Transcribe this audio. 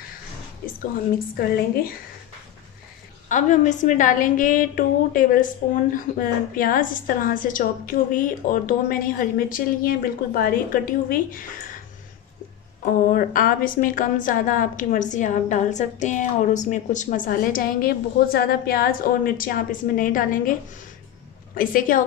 इसको हम मिक्स कर लेंगे। अब हम इसमें डालेंगे 2 टेबलस्पून प्याज इस तरह से चॉप की हुई, और 2 मैंने हरी मिर्ची ली हैं बिल्कुल बारीक कटी हुई। और आप इसमें कम ज़्यादा आपकी मर्ज़ी आप डाल सकते हैं। और उसमें कुछ मसाले जाएंगे। बहुत ज़्यादा प्याज और मिर्ची आप इसमें नहीं डालेंगे, इससे क्या होगा।